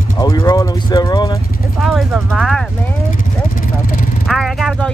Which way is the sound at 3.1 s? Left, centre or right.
Centre.